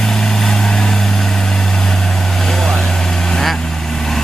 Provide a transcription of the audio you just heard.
นะฮะ